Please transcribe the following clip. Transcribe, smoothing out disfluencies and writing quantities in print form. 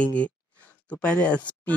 तो पहले स्पीड।